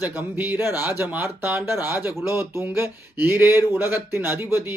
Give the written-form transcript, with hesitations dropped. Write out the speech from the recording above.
கம்பீர ராஜ மார்த்தாண்ட ராஜகுலோத்துங்க ஈரேறு உலகத்தின் அதிபதி.